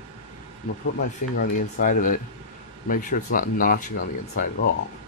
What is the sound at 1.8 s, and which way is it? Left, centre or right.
Speech, left.